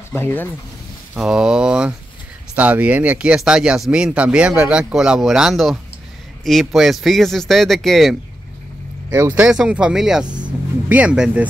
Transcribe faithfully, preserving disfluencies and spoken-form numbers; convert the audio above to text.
Vaya, dale. Oh, está bien. Y aquí está Yasmín también, ¿verdad? Colaborando. Y pues fíjese ustedes de que eh, ustedes son familias bien bendecidas.